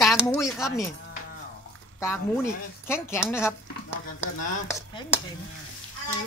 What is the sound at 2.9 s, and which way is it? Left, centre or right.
Speech, centre.